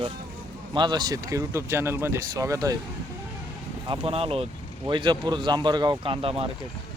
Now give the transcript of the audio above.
माझा शेतकरी यूट्यूब चॅनलमध्ये स्वागत आहे. आपण आलो आहोत वैजापूर जांभरगाव कांदा मार्केट.